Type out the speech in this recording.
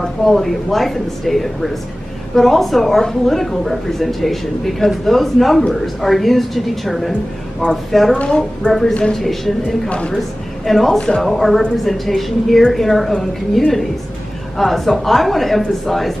Quality of life in the state at risk, but also our political representation, because those numbers are used to determine our federal representation in Congress and also our representation here in our own communities. So I want to emphasize